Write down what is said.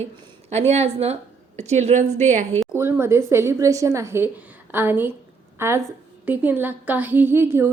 आणि आज ना चिल्ड्रन्स डे आहे, स्कूलमध्ये सेलिब्रेशन आहे आणि आज टिफिनला काहीही घेऊन.